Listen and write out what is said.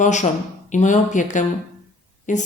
Bożą i moją opiekę, więc.